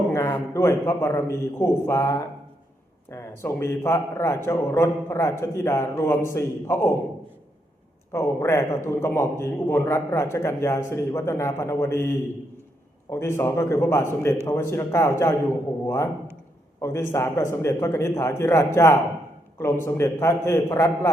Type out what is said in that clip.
งามด้วยพระบารมีคู่ฟ้า ทรงมีพระราชโอรสพระราชธิดารวม4พระองค์ พระองค์แรกก็ทูลกระหม่อมหญิงอุบลรัตนราชกัญญาสิริวัฒนาพรรณวดี องค์ที่สองก็คือพระบาทสมเด็จพระวชิรเกล้าเจ้าอยู่หัว องค์ที่สามก็สมเด็จพระกนิษฐาธิราชเจ้ากรมสมเด็จพระเทพรัตนรา